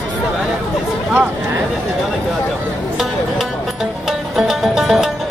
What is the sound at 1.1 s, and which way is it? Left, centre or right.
Speech, right.